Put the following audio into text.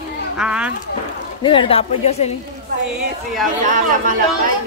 Ah, de verdad, pues Jocelyn. Sí, habla más la.